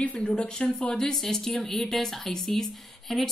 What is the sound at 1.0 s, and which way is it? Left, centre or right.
Speech, centre.